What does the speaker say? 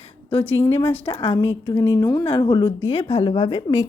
তো চিংড়ি মাছটা আমি একটুখানি নুন আর হলুদ দিয়ে ভালোভাবে মেখে।